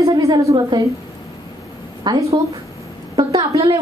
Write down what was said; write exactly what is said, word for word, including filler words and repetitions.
Service द्यायला सुरुवात करेल. आहे स्कोप. फक्त आपल्याला.